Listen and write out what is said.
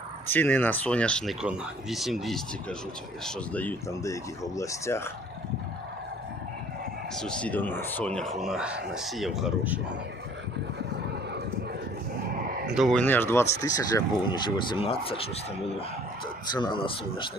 Ціни на соняшник он 8200 кажуть, що здають там в деяких областях. Сусід на сонях насіяв хорошого. До війни аж 20 тисяч, я помню, чи 18, щось там було. Ціна на соняшник.